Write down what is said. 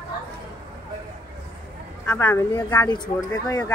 अब हामीले यो गाडी छोडिदिएको, यो।